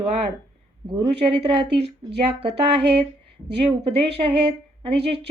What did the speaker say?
वाढ. गुरुचरित्रातील ज्या कथा आहेत, जे उपदेश आहेत आणि जे.